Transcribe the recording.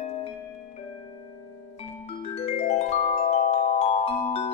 (no speech)